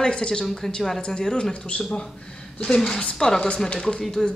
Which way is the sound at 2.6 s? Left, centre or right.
Left.